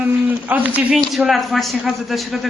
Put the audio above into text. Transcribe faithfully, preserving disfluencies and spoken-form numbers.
Od dziewięciu lat właśnie chodzę do środowiska.